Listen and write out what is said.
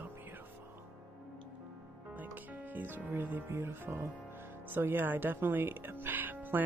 So beautiful. Like, he's really beautiful. So yeah, I definitely plan.